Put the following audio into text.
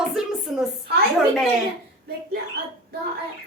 Hazır mısınız Hayır, görmeye? bitmedi. Bekle daha.